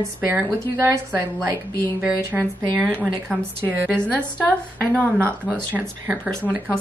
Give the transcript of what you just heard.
Transparent with you guys because I like being very transparent when it comes to business stuff. I know I'm not the most transparent person when it comes